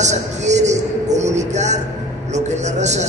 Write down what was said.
Quiere comunicar, lo que la raza.